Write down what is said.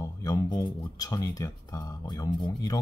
연봉 5천이 되었다, 뭐 연봉 1억.